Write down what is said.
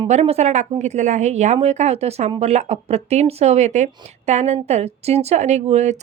सांबर मसाला टाकून घेतलेला आहे. यामुळे काय होतं, सांबरला अप्रतिम चव येते. त्यानंतर चिंच आणि गुळ.